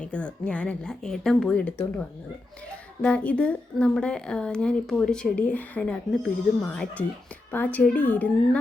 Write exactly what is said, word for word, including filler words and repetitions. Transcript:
ഞാനല്ല, ഏട്ടൻ പോയി എടുത്തുകൊണ്ട് വന്നത്. ദാ ഇത് നമ്മുടെ, ഞാനിപ്പോൾ ഒരു ചെടി അതിനകത്ത് നിന്ന് പിഴുത് മാറ്റി. അപ്പോൾ ആ ചെടി ഇരുന്ന.